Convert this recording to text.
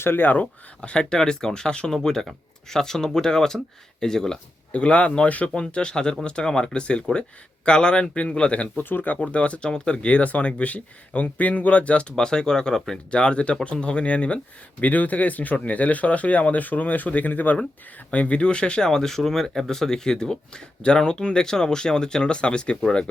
Specially আরও 60 টাকা discount, 790 টাকা। 790 টাকা পাচ্ছেন। এই যেগুলা, এগুলা 950, 1050 টাকা মার্কেটে সেল করে। কালার অ্যান্ড প্রিন্টগুলো দেখেন, প্রচুর কাপড় দেওয়া আছে, চমৎকার ঘের আছে অনেক বেশি, এবং প্রিন্টগুলো জাস্ট বাছাই করা করা প্রিন্ট। যার যেটা পছন্দ হবে নিয়ে নেবেন। ভিডিও থেকে স্ক্রিনশট নিয়ে চাইলে সরাসরি আমাদের শোরুমে এসেও দেখে নিতে পারবেন। আমি ভিডিও শেষে আমাদের শোরুমের অ্যাড্রেসটা দেখিয়ে দিব। যারা নতুন দেখছেন, অবশ্যই আমাদের চ্যানেলটা সাবস্ক্রাইব করে রাখবেন।